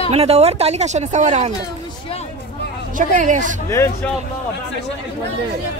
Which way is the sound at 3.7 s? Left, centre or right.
Centre.